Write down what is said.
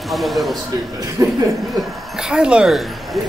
I'm a little stupid. Kyler!